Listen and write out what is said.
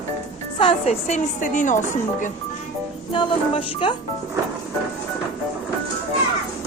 Sen seç. Senin istediğin olsun bugün. Ne alalım başka?